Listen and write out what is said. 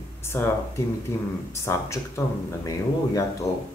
Sa tim i tim subjectom na mailu, ja to.